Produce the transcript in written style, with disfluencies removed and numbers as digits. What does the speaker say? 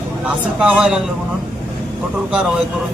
असं का व्हायला लागलं म्हणून कठोर कारवाई करून.